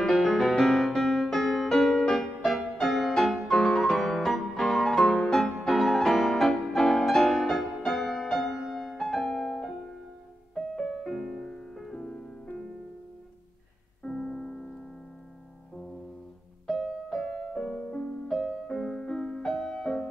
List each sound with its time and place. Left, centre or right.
0.0 s music: centre
12.0 s music: centre
14.0 s music: centre
16.7 s music: centre